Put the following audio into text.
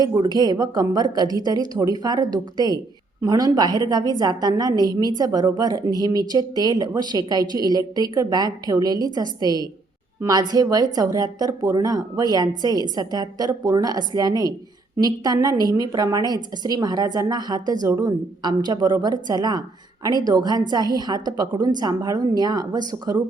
गुडघे व कंबर कधीतरी थोडीफार दुखते, म्हणून बाहेरगावी जाताना नेहमीच बरोबर नेहमीचे तेल व शेकायची इलेक्ट्रिक बॅग ठेवलेलीच असते. माझे वय 74 पूर्ण व यांचे 77 पूर्ण असल्याने निघताना नेहमीप्रमाणेच श्री महाराजांना हात जोडून आमच्याबरोबर चला आणि दोघांचाही हात पकडून सांभाळून न्या व सुखरूप.